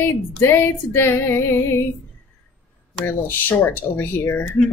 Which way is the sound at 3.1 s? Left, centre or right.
Left.